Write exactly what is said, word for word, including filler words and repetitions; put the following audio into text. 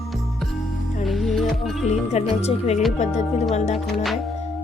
आणि ही क्लीन करण्याची एक वेगळी पद्धत मी तुम्हाला दाखवणार आहे.